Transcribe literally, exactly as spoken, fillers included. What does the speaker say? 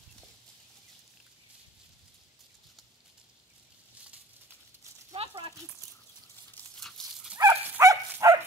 Drop, Rocky.